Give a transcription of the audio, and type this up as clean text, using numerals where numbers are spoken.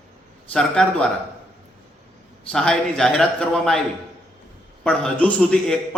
સરકાર દ્વારા સહાયની જાહેરાત કરવામાં આવી, પણ હજુ સુધી એક